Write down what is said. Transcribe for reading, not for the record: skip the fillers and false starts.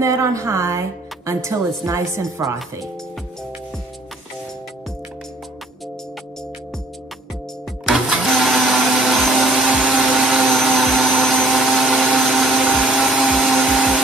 That on high until it's nice and frothy.